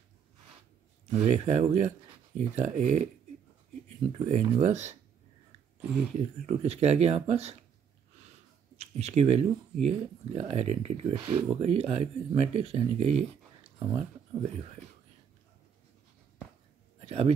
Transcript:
Verify हो गया। ये था ए into A inverse, तो ये इक्वल टू किसके आ गया हमारे पास, इसकी वैल्यू ये मतलब आइडेंटिटी वैल्यू हो गई, आएगा मैट्रिक्स, यानी कि ये हमारा वेरीफाइड हो गया। अच्छा, अभी।